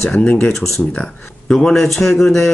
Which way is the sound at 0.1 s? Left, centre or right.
Centre.